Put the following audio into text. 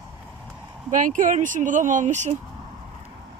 Ben körmüşüm, bulamamışım.